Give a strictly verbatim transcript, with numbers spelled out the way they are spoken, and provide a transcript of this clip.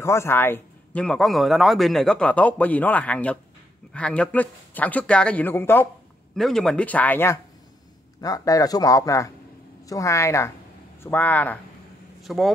Khó xài, nhưng mà có người ta nói pin này rất là tốt bởi vì nó là hàng Nhật. Hàng Nhật nó sản xuất ra cái gì nó cũng tốt nếu như mình biết xài nha. Đó, đây là số một nè, số hai nè, số ba nè, số bốn.